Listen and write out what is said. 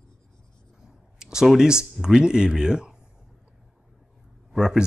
So this green area represents